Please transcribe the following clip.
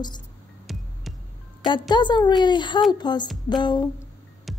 That doesn't really help us, though.